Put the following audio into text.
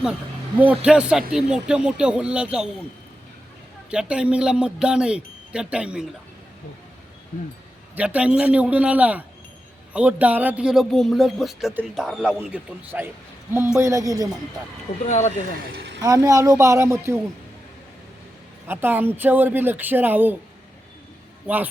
मोठ्यासाठी मोठ्या मोठ्या हॉलला जाऊन ज्या टायमिंगला मतदान आहे त्या टायमिंगला, ज्या टायमिंगला निवडून आला, अहो दारात गेलो बोंबलत बसलं तरी दार लावून घेतो ना साहेब, मुंबईला गेले म्हणतात. कुठून आला ते सांगा. आम्ही आलो बारामतीहून. आता आमच्यावर बी लक्ष राहावं. वासू.